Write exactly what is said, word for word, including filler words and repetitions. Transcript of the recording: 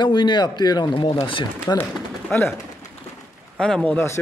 O'ynayapti Eronni modasi ham. Mana, ana. Ana modasi.